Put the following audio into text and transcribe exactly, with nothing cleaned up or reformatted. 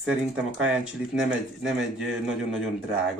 Szerintem a cayenne chilit nem egy, nem egy nagyon-nagyon drága.